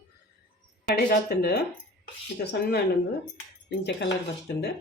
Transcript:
ಕಡೆದಾತುಂಡು. ಇದು ಸಣ್ಣ ಒಂದು ಇಂಚ ಕಲರ್ ಬತ್ತುಂಡು.